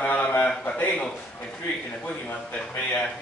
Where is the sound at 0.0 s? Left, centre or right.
Left.